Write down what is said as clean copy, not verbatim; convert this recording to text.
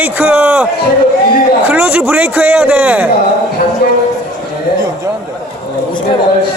Break. Close break 해야 돼.